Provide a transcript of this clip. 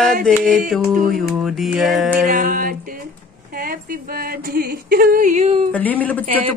Birthday to you dear Virat, happy birthday to you. लिए मिले बच्चों।